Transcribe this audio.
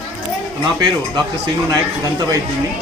నా పేరు డాక్టర్ శ్రీను నాయక్, దంత వైద్యుని.